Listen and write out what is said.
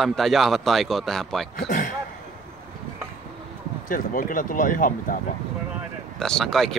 Mitä Jahva taikoo tähän paikkaan. Sieltä voi kyllä tulla ihan mitä vaan. Tässä on kaikki.